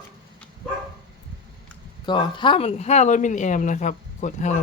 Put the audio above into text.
ก็ถ้ามัน 500 มิลลิแอมนะครับ กด 500